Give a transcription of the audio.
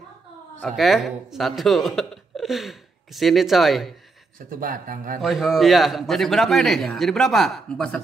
Oke, satu. Kesini coy. Satu batang kan. Oh, iya. Jadi berapa ini? Jadi berapa? 4.